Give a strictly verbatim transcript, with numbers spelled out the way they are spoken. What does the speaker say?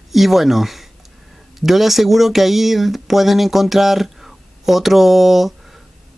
Y bueno, yo les aseguro que ahí pueden encontrar otro.